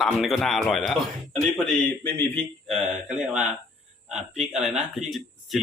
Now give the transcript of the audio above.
ตำนี่ก็น่าอร่อยแล้ว อันนี้พอดีไม่มีพริกเขาเรียกว่าพริกอะไรนะพริก